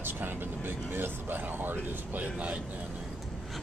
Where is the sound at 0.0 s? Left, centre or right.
Right.